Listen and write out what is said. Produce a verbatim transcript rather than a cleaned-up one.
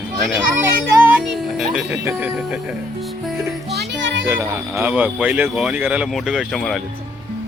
आणि चला, हा बघ, पहिलेच भवानी करायला मोठे कस्टमर आले.